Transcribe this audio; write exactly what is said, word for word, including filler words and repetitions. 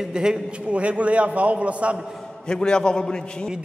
Tipo, regulei a válvula, sabe? Regulei a válvula bonitinho.